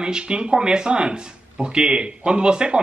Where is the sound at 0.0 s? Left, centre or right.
Right.